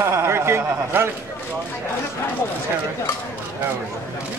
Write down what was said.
King, Rally. There we go.